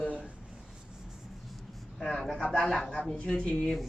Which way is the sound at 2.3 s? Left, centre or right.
Centre.